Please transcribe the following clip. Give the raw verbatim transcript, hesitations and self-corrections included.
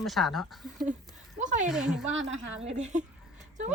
รมชาติเนาะ ไม่ค่อยได้เห็นบ้านอาหารเลยดิ